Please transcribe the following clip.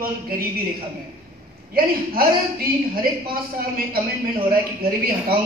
गरीबी रेखा में, यानी हर दिन हर एक 5 साल में कमिटमेंट हो रहा है कि गरीबी हटाऊं।